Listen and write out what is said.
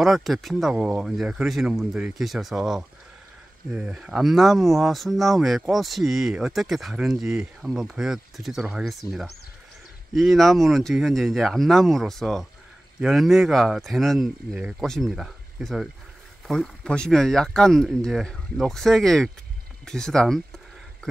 노랗게 핀다고 이제 그러시는 분들이 계셔서, 예, 암나무와 순나무의 꽃이 어떻게 다른지 한번 보여드리도록 하겠습니다. 이 나무는 지금 현재 이제 암나무로서 열매가 되는, 예, 꽃입니다. 그래서 보시면 약간 이제 녹색에 비슷한.